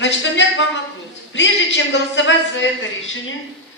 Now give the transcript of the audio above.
Значит, у меня к вам вопрос. Прежде чем голосовать за это решение,